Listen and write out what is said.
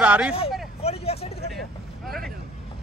Arif.